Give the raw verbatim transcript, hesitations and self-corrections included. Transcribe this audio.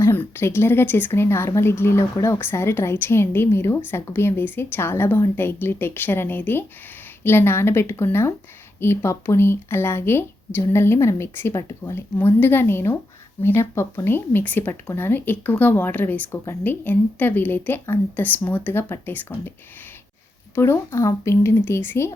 మనం రెగ్యులర్గా చేసుకునే నార్మల్ ఇడ్లీలో కూడా ఒకసారి ట్రై చేయండి మీరు. సగ్గుబియ్యం వేసి చాలా బాగుంటాయి ఇడ్లీ టెక్స్చర్ అనేది. ఇలా నానబెట్టుకున్న ఈ పప్పుని అలాగే జొన్నల్ని మనం మిక్సీ పట్టుకోవాలి. ముందుగా నేను మినప్పప్పుని మిక్సీ పట్టుకున్నాను. ఎక్కువగా వాటర్ వేసుకోకండి, ఎంత వీలైతే అంత స్మూత్గా పట్టేసుకోండి. ఇప్పుడు ఆ పిండిని తీసి